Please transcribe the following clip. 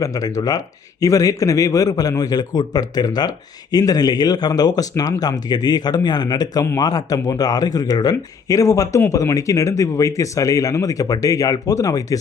வந்தடைந்துள்ளார். இவர் ஏற்கனவே வேறு பல நோய்களுக்கு உட்படுத்தியிருந்தார். இந்த நிலையில் கடந்த ஆகஸ்ட் 4ஆம் தேதி கடுமையான நடுக்கம், மாறாட்டம் போன்ற அறிகுறிகளுடன் இரவு 10:30 மணிக்கு நெடுந்தீவு வைத்தியசாலையில் அனுமதிக்கப்பட்டு யாழ் போதனா வைத்திய